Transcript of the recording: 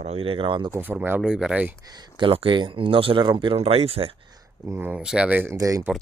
Ahora os iré grabando conforme hablo y veréis que los que no se le rompieron raíces, o sea, de